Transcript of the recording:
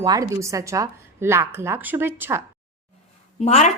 वाढदिवसाच्या लाख लाख शुभेच्छा. महाराष्ट्र.